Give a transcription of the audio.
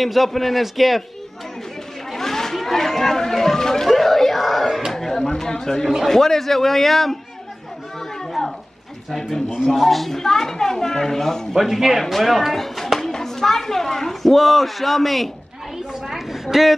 William's opening his gift. What is it, William? What'd you get, Will? Whoa, show me. Dude,